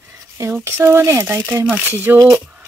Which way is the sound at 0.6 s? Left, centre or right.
Right.